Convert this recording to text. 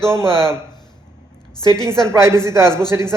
একদম settings and প্রাইভেসিতে আসবো। Settings.